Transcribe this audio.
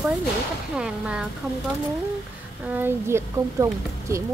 Với những khách hàng mà không có muốn diệt côn trùng, chỉ muốn.